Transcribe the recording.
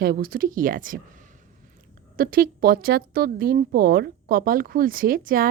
বিষয়বস্তুটি কী আছে। তো ঠিক 75 দিন পর কপাল খুলছে যার।